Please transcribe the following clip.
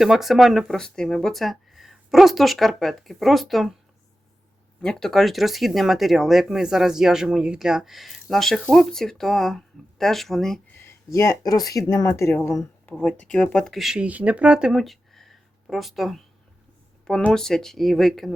Максимально простими, бо це просто шкарпетки, просто, як то кажуть, розхідний матеріал. Як ми зараз в'яжемо їх для наших хлопців, то теж вони є розхідним матеріалом. Бувають такі випадки, що їх не пратимуть, просто поносять і викинуть.